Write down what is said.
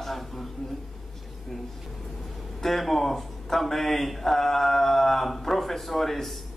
Temos também professores.